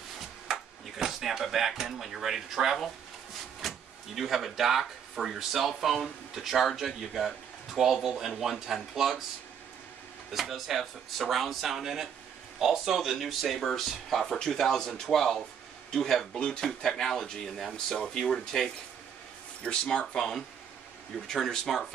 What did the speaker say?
You can snap it back in when you're ready to travel. You do have a dock for your cell phone to charge it. You've got 12 volt and 110 plugs. This does have surround sound in it. Also, the new Sabres for 2012 do have Bluetooth technology in them. So if you were to take your smartphone, you were to turn your smartphone